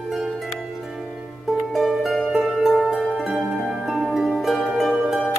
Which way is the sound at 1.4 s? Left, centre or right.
Centre.